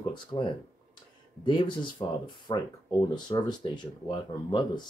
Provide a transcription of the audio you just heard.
Klux Klan. Davis's father, Frank, owned a service station, while her mother,